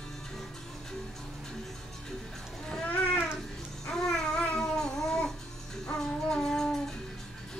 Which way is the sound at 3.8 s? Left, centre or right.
Centre.